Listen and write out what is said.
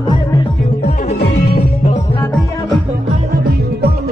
I miss you कह के, धोखा दिया भी तो I love you बोल।